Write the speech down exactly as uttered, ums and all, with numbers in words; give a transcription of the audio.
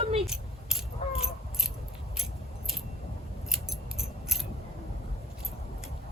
Me.